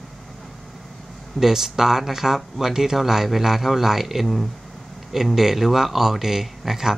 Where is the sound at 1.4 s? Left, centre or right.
Centre.